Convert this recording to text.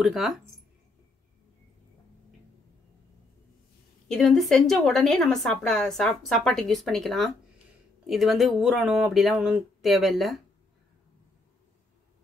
ஊறுகாய். இது வந்து செஞ்ச உடனே நம்ம சாப்பாட்டுக்கு யூஸ் பண்ணிக்கலாம். இது வந்து ஊறணும் அப்படிலாம் ஒன்றும் தேவையில்லை.